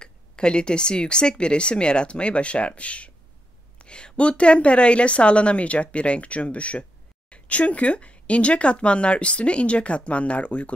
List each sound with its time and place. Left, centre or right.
0.0 s a woman's voice: left